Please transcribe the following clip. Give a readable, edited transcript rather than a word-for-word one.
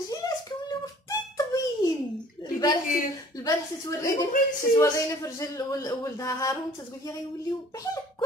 رجيلات كيوليو رطيطبين. البارح تتوريني في رجل ولدها هارون، تتقول لي غيوليو بحال.